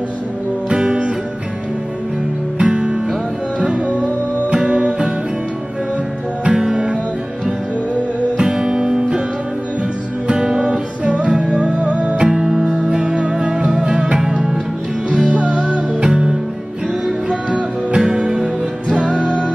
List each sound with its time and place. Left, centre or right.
0.7 s music: right
2.6 s music: right
6.4 s music: right
8.4 s music: centre
10.2 s music: centre
10.6 s music: right
12.3 s music: centre
14.1 s music: centre
15.0 s music: right
17.3 s music: right